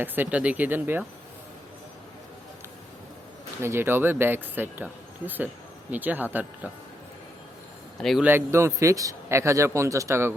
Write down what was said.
Back সাইডটা দেখিয়ে দেন ভাইয়া। এই যে এটা হবে ব্যাক সাইডটা, ঠিক আছে, নিচে হাতারটা। আর এগুলো একদম ফিক্স 1050 টাকা।